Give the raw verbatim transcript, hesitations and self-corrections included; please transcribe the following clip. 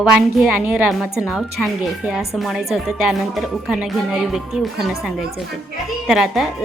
वाण घे आणि रामाचं नाव छान घे, हे असं म्हणायचं होतं. त्यानंतर उखाणा घेणारी व्यक्ती उखाणा सांगायचं होतं. तर आता.